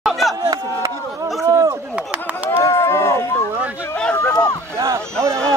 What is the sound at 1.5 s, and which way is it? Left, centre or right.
Chop, right.